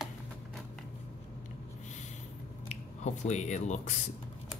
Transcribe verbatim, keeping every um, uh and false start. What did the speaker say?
Hopefully it looks